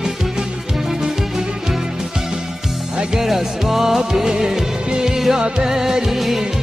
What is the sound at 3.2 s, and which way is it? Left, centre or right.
Music, centre.